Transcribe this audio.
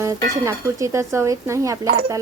तशी नागपूरची तर चव येत नाही आपल्या हाताला.